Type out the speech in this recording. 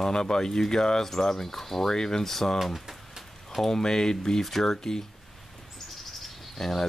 I don't know about you guys, but I've been craving some homemade beef jerky, and I